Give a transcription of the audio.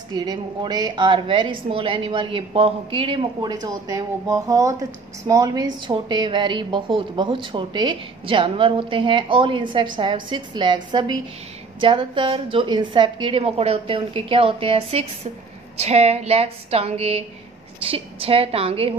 कीड़े मकोड़े, are very small animal. ये बहुत कीड़े मकोड़े जो होते हैं वो बहुत स्मॉल मीन्स छोटे, वेरी बहुत बहुत छोटे जानवर होते हैं। All insects have 6 legs. सभी ज़्यादातर जो इंसेक्ट कीड़े मकोड़े होते हैं उनके क्या होते हैं, 6 लेग्स टांगे, 6 टांगे।